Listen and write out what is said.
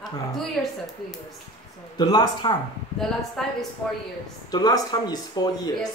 2 years, sir. 2 years. Sorry. The last time. The last time is 4 years. The last time is 4 years. Yes.